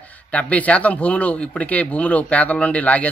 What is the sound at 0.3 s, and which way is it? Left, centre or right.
Speech, left.